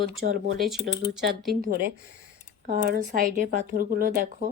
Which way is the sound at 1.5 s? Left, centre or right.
Right.